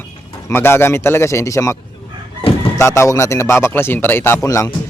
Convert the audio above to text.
Magagamit talaga siya, hindi siya tatawag natin na babaklasin para itapon lang.